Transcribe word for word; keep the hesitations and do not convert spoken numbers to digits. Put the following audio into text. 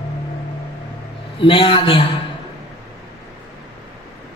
मैं आ गया।